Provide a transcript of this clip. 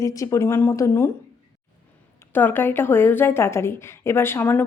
দিচ্ছি পরিমাণ মতো নুন। তরকারিটা হয়েও যায় তাড়াতাড়ি। এবার সামান্য।